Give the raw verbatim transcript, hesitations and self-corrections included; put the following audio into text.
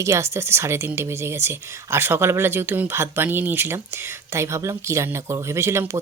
আস্তে আস্তে সাড়ে তিনটে বেজে গেছে। আর সকালবেলা যেহেতু আমি ভাত বানিয়ে নিয়েছিলাম, তাই ভাবলাম কী রান্না করবো। ভেবেছিলাম।